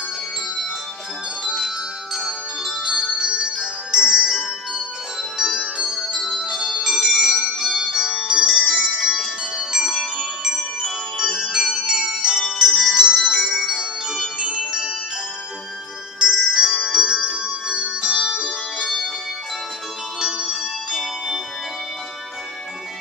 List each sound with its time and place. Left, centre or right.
1.4 s bell: centre
2.2 s music: centre
5.4 s music: centre
5.9 s bell: centre
6.5 s music: centre
9.1 s music: centre
13.4 s bell: centre
13.7 s music: centre
16.2 s music: centre
20.4 s music: centre